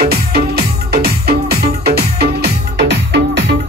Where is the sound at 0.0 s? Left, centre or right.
Right.